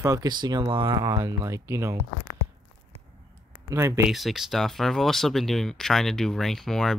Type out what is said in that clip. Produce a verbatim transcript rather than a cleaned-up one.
Focusing a lot on, like, you know, my basic stuff. I've also been doing trying to do rank more.